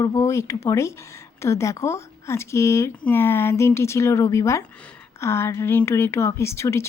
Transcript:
করবো একটু পরেই। তো দেখো আজকে দিনটি ছিল রবিবার, আর রিন্টুর একটু অফিস ছুটি।